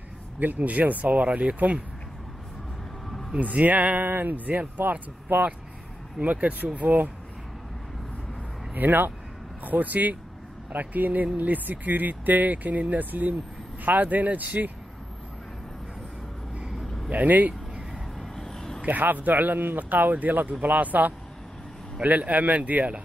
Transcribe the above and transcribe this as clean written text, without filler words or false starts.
قلت نجي نصور لكم مزيان مزيان part part. كما كتشوفوا هنا خوتي راه كاينين les sécurités، كاينين الناس اللي حاضين هادشي، يعني كيحافظوا على النقاوه ديال هاد البلاصة وعلى الأمان ديالها.